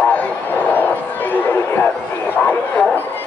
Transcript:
Ini solusi.